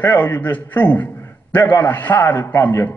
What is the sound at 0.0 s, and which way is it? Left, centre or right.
A man's voice, left.